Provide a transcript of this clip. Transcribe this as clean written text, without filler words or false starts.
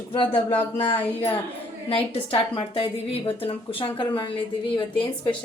ಶುಕ್ರವಾರದ ವ್ಲಾಗ್ನ ಈಗ ನೈಟ್ ಸ್ಟಾರ್ಟ್ ಮಾಡ್ತಾ ಇದ್ದೀವಿ. ಇವತ್ತು ನಮ್ಮ ಕುಶಾಂಕಲ್ ಮನೇಲಿದ್ದೀವಿ. ಇವತ್ತೇನು ಸ್ಪೆಷಲ್?